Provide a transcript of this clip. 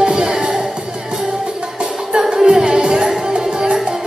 طب راجع.